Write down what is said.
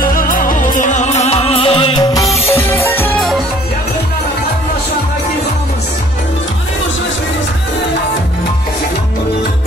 Yaqinlar, qarindoshlar taklif qilamiz. Qani bo'shashmaymiz.